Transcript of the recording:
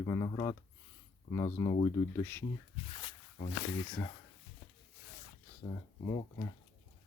Виноград. У нас знову йдуть дощі. Ось дивіться. Все мокре.